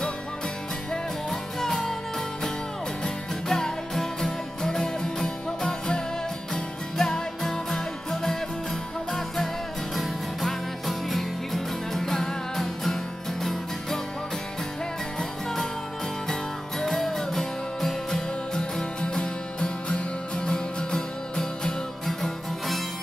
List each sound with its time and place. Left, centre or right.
1.6 s music: centre
3.4 s music: centre
9.9 s music: centre
16.8 s music: centre
18.9 s music: left